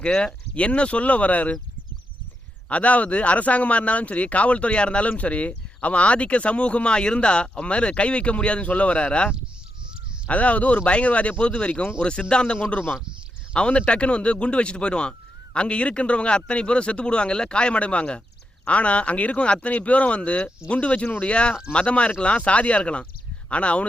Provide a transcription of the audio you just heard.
என்ன சொல்ல வர்றாரு? அதாவது அரசாங்கமாக இருந்தாலும் சரி, காவல்துறையாக இருந்தாலும் சரி, அவன் ஆதிக்க சமூகமாக இருந்தால் அவன் மேலே கை வைக்க முடியாதுன்னு சொல்ல வர்றாரா? அதாவது ஒரு பயங்கரவாதியை பொறுத்த வரைக்கும் ஒரு சித்தாந்தம் கொண்டிருப்பான். அவன் வந்து டக்குன்னு வந்து குண்டு வச்சுட்டு போயிடுவான். அங்கே இருக்கின்றவங்க அத்தனை பேரும் செத்து போடுவாங்க, இல்லை காயமடைவாங்க. ஆனால் அங்கே இருக்கவங்க அத்தனை பேரும் வந்து குண்டு வச்சனுடைய மதமாக இருக்கலாம், சாதியாக இருக்கலாம். ஆனால் அவனுக்கு